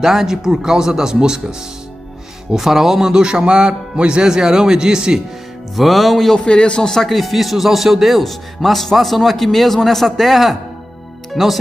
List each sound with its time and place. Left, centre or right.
0.0 s speech: centre
2.5 s speech: centre
3.1 s speech: centre
5.8 s speech: centre
6.3 s a man's voice: left
6.9 s speech: centre